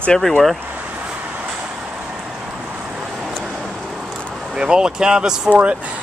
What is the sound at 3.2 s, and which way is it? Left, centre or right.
Vehicle, centre.